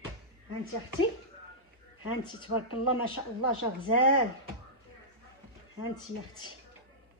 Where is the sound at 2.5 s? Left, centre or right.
Left.